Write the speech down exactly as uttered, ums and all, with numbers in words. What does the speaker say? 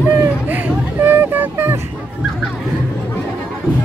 Kakak.